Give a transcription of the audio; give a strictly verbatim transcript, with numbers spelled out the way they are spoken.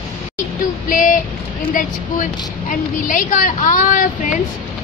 To play in that school and we like our, all our friends.